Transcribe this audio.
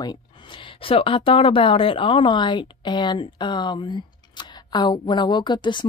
So I thought about it all night, and when I woke up this